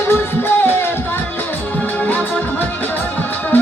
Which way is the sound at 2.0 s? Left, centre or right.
Left.